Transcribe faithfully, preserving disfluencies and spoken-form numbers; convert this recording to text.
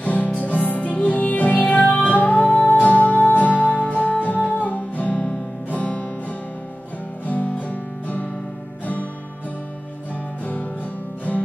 To steal it all.